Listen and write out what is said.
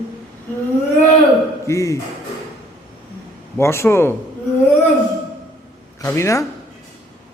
কি বসো, খাবি না?